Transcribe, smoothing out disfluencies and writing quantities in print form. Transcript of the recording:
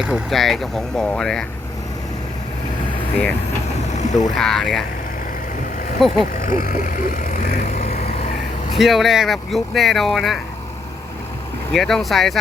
ถูกใจเจ้าของบ่อเลยฮะ เนี่ย ดูทางเนี่ย โอ้โห เที่ยวแรกนะยุบแน่นอนฮะ เดี๋ยวต้องใส่